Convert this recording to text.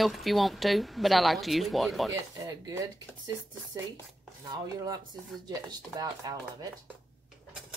If you want to, but I like to use water. Get a good consistency, and all your lumps is just about out of it.